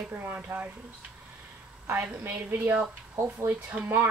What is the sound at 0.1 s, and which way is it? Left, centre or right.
Speech, right.